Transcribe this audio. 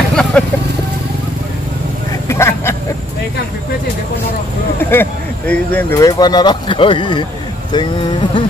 Kang Bibit sing ndek Ponorogo. Iki sing duwe Ponorogo iki. Sing.